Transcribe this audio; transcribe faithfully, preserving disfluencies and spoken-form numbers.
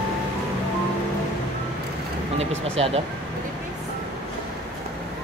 Manipis masyado? Manipis.